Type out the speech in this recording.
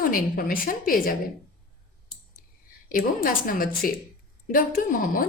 ধরনের ইনফরমেশন পেয়ে যাবেন। এবং last number 3, doctor Mohammad.